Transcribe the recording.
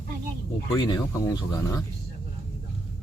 뭐 보이네요. 관공서가 하나.